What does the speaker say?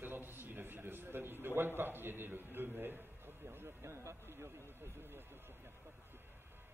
Présente ici une fille de Spanish de Walpar qui est née le 2 mai. Je regarde pas, priori, je regarde pas parce que.